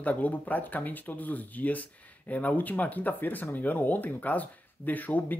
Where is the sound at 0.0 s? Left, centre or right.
Left.